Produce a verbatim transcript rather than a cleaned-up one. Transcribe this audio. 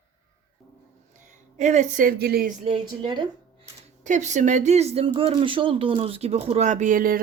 Evet sevgili izleyicilerim, tepsime dizdim. Görmüş olduğunuz gibi kurabiyeleri.